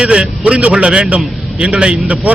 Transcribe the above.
இது புரிந்து கொள்ள வேண்டும். எங்களை இந்த.